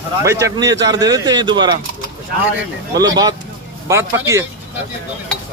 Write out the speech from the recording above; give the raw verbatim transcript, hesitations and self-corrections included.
भाई चटनी अचार दे देते हैं दोबारा, मतलब बात बात पक्की है।